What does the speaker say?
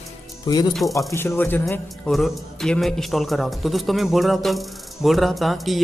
तो ये दोस्तों ऑफिशियल वर्जन है और ये मैं इंस्टॉल कर रहा हूँ। तो दोस्तों मैं बोल रहा था कि।